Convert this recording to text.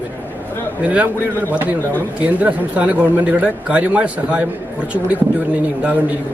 ഇതിനെല്ലാം കൂടിയുള്ളൊരു പദ്ധതി ഉണ്ടാവണം. കേന്ദ്ര സംസ്ഥാന ഗവൺമെന്റുകളുടെ കാര്യമായ സഹായം കുറച്ചുകൂടി കൊട്ടിയൂരിന് ഇനി ഉണ്ടാകേണ്ടിയിരിക്കുന്നു.